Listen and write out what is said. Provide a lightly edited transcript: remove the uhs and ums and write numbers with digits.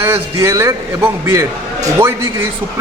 D.El.Ed এবং B Ed উভয় degree.